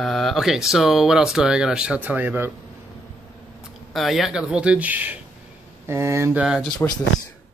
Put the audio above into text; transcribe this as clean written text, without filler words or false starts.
Okay, so what else do I gotta tell you about? Yeah, got the voltage, and just wish this.